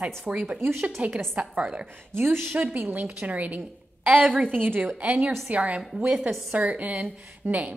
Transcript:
For you, but you should take it a step farther. You should be link generating everything you do in your CRM with a certain name.